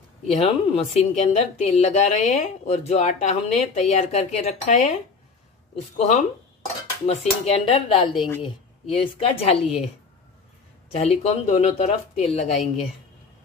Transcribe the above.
ये हम मशीन के अंदर तेल लगा रहे हैं और जो आटा हमने तैयार करके रखा है उसको हम मशीन के अंदर डाल देंगे। ये इसका जाली है, जाली को हम दोनों तरफ तेल लगाएंगे।